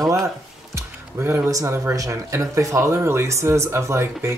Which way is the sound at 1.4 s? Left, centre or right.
Right.